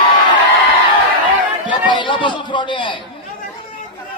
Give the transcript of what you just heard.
तो पहिल्यापासून फ्रॉडी आहे.